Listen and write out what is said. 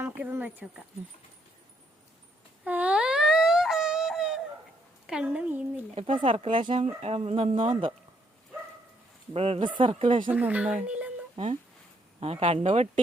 നമുക്കിതൊന്ന് വെച്ച് നോക്കാം. കണ്ണ് വീഴുന്നില്ല. ഇപ്പൊ സർക്കുലേഷൻ നിന്നോ എന്തോ, ബ്ലഡ് സർക്കുലേഷൻ നിന്നോ. ആ, കണ്ണു പൊട്ടി.